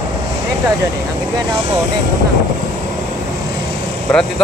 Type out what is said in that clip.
Ini aja nih, anggit enak apa nih menang. Berarti.